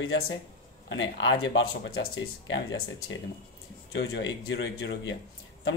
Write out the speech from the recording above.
જશે અને આ જે 1250 છે એ ક્યાં આવી જશે? છેદમાં. જોજો, 1 0 1 0 ગયા. તમને.